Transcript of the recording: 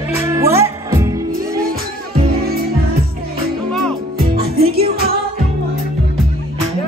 What? I think you are.